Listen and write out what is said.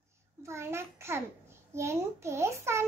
வணக்கம், என் பேர்.